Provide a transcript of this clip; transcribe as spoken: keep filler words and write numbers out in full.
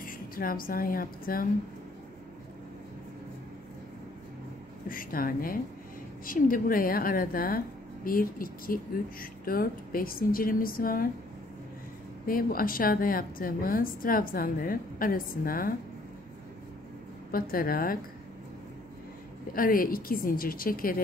Üçlü trabzan yaptım. üç tane. Şimdi buraya arada bir, iki, üç, dört, beş zincirimiz var. Ve bu aşağıda yaptığımız trabzanların arasına batarak ve araya iki zincir çekerek.